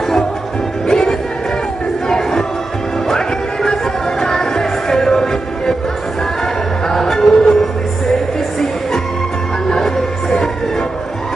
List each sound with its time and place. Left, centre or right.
0.8 s music: centre
9.7 s music: centre